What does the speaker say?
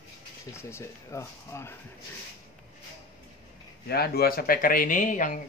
Ya, dua speaker ini yang